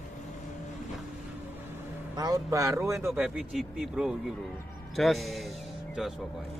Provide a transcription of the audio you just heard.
Tahun baru untuk Baby GT, bro, iki, bro. Jos. Jos pokoknya.